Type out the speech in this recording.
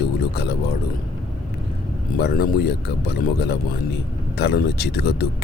చెవులు కలవాడు మరణము యొక్క బలము గలవాని తలను చితకదొక్కి.